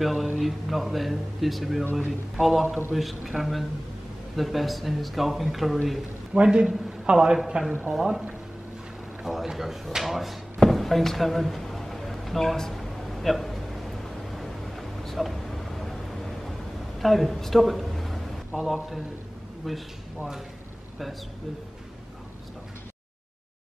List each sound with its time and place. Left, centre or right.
0.0 s speech: centre
6.3 s a man's voice: centre
9.2 s a sound: centre
17.0 s a man's voice: centre